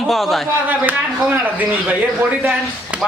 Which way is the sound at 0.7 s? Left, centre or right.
Right.